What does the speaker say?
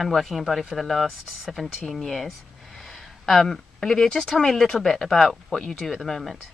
And working in Bali for the last 17 years. Olivier, just tell me a little bit about what you do at the moment.